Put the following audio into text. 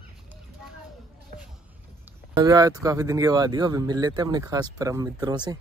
अभी आए तो काफी दिन के बाद ही, अभी मिल लेते हैं अपने खास परम मित्रों से।